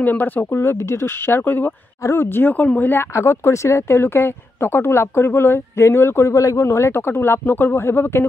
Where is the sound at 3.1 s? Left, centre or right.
Left.